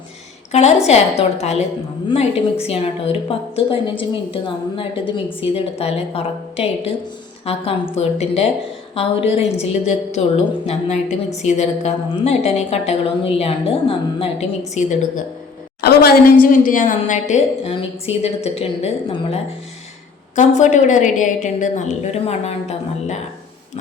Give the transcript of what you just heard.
Colour ചേർത്ത് കൊടുത്താൽ നന്നായിട്ട് മിക്സ് ചെയ്യണം കേട്ടോ. ഒരു 10-15 മിനിറ്റ് നന്നായിട്ട് ഇത് മിക്സ് ചെയ്തെടുത്താൽ കറക്റ്റായിട്ട് ആ കംഫേർട്ടിന്റെ ആ ഒരു റേഞ്ചിൽ ഇത് എത്തുള്ളൂ. നന്നായിട്ട് മിക്സ് ചെയ്തെടുക്കുക. നന്നായിട്ട് തന്നെ കട്ടകളൊന്നും ഇല്ലാണ്ട് നന്നായിട്ട് മിക്സ് ചെയ്തെടുക്കുക. അപ്പോൾ 15 മിനിറ്റ് ഞാൻ നന്നായിട്ട് മിക്സ് ചെയ്തെടുത്തിട്ടുണ്ട്. നമ്മളെ കംഫർട്ട് ഇവിടെ റെഡി ആയിട്ടുണ്ട്. നല്ലൊരു മണമാണ് കേട്ടോ. നല്ല.